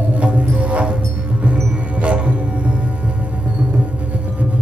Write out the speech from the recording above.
(no speech)